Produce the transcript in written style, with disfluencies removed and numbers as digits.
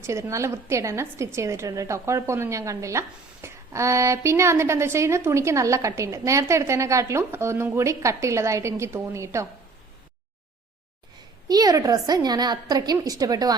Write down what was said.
ചെയ്തിട്ടുണ്ട്, നല്ല വൃത്തിയായിട്ട് തന്നെ സ്റ്റിച്ച് ചെയ്തിട്ടുണ്ട് കേട്ടോ. കുഴപ്പമൊന്നും ഞാൻ കണ്ടില്ല. പിന്നെ വന്നിട്ട് എന്താ വെച്ചാൽ ഇതിന് തുണിക്ക് നല്ല കട്ടിയുണ്ട്. നേരത്തെ എടുത്തതിനെക്കാട്ടിലും ഒന്നും കൂടി കട്ടിയുള്ളതായിട്ട് എനിക്ക് തോന്നി കേട്ടോ. ഈ ഒരു ഡ്രസ്സ് ഞാൻ അത്രയ്ക്കും ഇഷ്ടപ്പെട്ട്.